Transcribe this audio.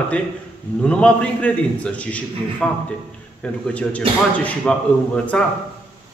Nu numai prin credință, ci și prin fapte. Pentru că cel ce face și va învăța.